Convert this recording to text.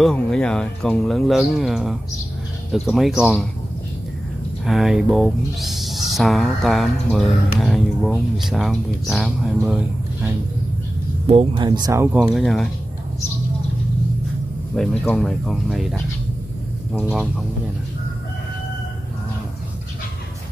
Không cả nhà ơi, con lớn lớn được có mấy con? 2, 4, 6, 8, 10, 2, 4, 16, 18, 20, 24, 26 con cả nhà ơi. Đây mấy con này đã ngon ngon không cả nhà nè.